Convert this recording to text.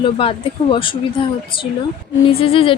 বাঁধতে খুব অসুবিধা হচ্ছিল। নিচে যে।